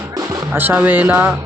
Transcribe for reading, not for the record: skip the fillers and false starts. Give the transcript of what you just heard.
अशा वेळेला.